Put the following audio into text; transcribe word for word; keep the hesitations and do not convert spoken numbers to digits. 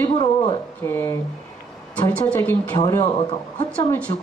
일부러 이렇게 절차적인 결여, 허점을 주고.